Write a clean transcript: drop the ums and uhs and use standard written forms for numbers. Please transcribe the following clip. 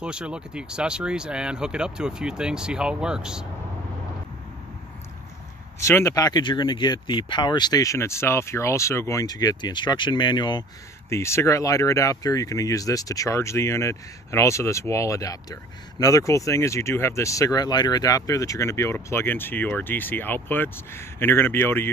Closer look at the accessories and hook it up to a few things, see how it works. So in the package, you're going to get the power station itself. You're also going to get the instruction manual, the cigarette lighter adapter. You can use this to charge the unit, and also this wall adapter. Another cool thing is you do have this cigarette lighter adapter that you're going to be able to plug into your DC outputs, and you're going to be able to